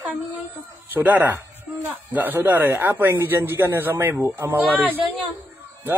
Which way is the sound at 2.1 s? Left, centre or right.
Right.